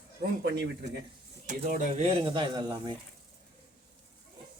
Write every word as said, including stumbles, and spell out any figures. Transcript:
Prune பண்ணி விட்டுருக்கேன். இதோட வேருங்க தான் இதெல்லாமே.